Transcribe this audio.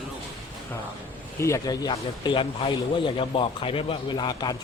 พี่อยากจะเตือนภัยหรือว่าอยากจะบอกใครไหมว่าเวลาการ